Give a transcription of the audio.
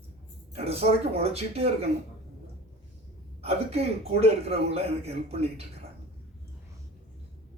கடைசி வரைக்கும் உழைச்சிக்கிட்டே இருக்கணும். அதுக்கு என் கூட இருக்கிறவங்களாம் எனக்கு ஹெல்ப் பண்ணிக்கிட்டு இருக்கிறாங்க.